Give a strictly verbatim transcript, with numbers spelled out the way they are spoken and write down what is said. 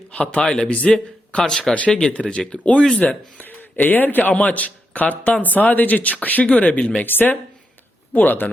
Hatayla bizi karşı karşıya getirecektir. O yüzden eğer ki amaç karttan sadece çıkışı görebilmekse buradan.